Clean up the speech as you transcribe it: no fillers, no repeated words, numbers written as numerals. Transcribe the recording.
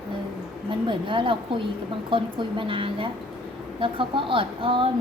มันเหมือนว่าเราคุยกับบางคนคุยมานานแล้ว แล้วเขาก็ออดอ้อน